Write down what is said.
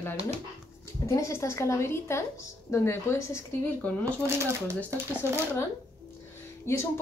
La luna. Tienes estas calaveritas donde puedes escribir con unos bolígrafos de estos que se borran y es un